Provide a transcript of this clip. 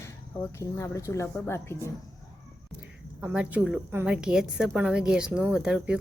હવે ખીરને આપણે ચૂલા પર બાફી દઈએ. અમારે ચૂલો, અમારે ગેસ છે, પણ હવે ગેસનો વધારે ઉપયોગ.